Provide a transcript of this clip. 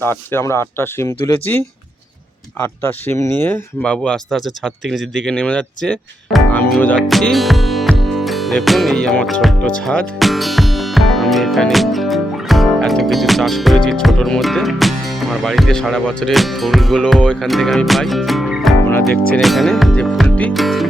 আজকে আমরা 8টা শিম তুলেছি। 8টা শিম নিয়ে বাবু আস্তে আস্তে ছাদ থেকে নিচের দিকে নেমে যাচ্ছে, আমিও যাচ্ছি। দেখুন এই আমার ছোট্ট ছাদ। আমি এখানে এত কিছু চাষ করেছি ছোটোর মধ্যে। আমার বাড়িতে সারা বছরের ফুলগুলো এখান থেকে আমি পাই। আপনারা দেখছেন এখানে যে ফুলটি।